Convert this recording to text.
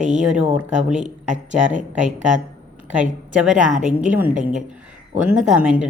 ഈ ഒരു ഓർക്കാപ്പുളി അച്ചാർ കഴിച്ചവരാരെങ്കിലും ഉണ്ടെങ്കിൽ ഒന്ന് കമൻറ്റ്.